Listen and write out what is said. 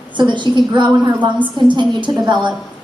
So that she could grow and her lungs continue to develop.